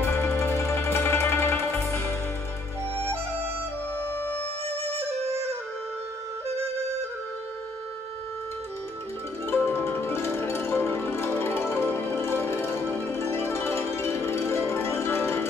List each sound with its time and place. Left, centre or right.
0.0 s music: left
9.5 s music: left